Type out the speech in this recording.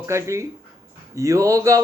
ఒకటి యోగ.